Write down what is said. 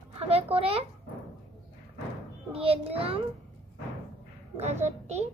ভাবে করে দিয়ে দিলাম গাজরটি।